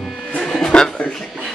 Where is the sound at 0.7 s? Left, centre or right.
Centre.